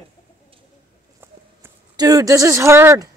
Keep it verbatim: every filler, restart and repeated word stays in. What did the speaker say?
Dude, this is hard.